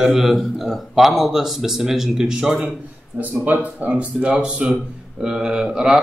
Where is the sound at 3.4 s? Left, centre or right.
Right.